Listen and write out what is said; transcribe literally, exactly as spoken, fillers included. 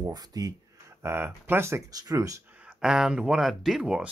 Of the uh, plastic screws. And what I did was